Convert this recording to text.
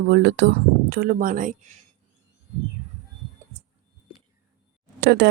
বললো, তো চলো বানাই। তো।